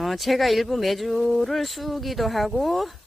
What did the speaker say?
제가 일부 메주를 쑤기도 하고.